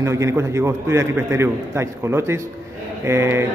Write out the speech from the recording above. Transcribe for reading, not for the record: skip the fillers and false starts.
Είναι ο Γενικός Αρχηγός του Ηρακλή Περιστερίου, Τάκης Κολότσης.